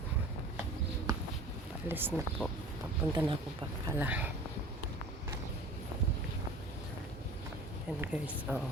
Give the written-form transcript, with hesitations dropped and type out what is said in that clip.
Paalis na po. Papunta na ako pala. Yan guys, oh.